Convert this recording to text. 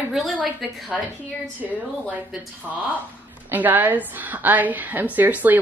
I really like the cut here too, like the top. And guys, I am seriously